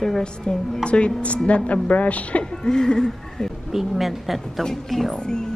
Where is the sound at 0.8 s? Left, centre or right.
Left.